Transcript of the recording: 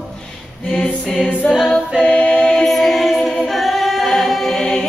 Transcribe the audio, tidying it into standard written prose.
This is the faith that they